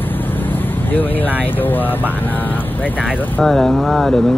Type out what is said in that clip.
Chứ mình lại chỗ bạn ve chai luôn. Rồi để mình.